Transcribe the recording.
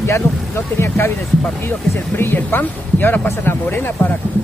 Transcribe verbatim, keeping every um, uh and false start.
Ya no, no tenían cabida en su partido, que es el P R I y el P A N, y ahora pasan a Morena para